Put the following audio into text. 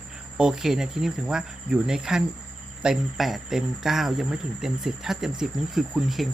โอเคในที่นี้ถึงว่าอยู่ในขั้นเต็ม 8 เต็ม 9 ยังไม่ถึงเต็ม 10 ถ้าเต็ม 10 นั้นคือคุณเฮง